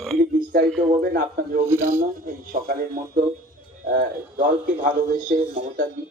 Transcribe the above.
তিনি বিস্তারিত বলবেন। আপনাদের অভিনন্দন। এই সকালের মধ্যে দলকে ভালোবেসে মমতা।